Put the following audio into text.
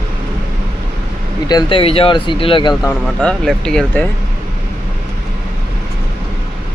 ఇటు వెళ్తే విజయవాడ సిటీలోకి వెళ్తాం అనమాట, లెఫ్ట్కి వెళ్తే.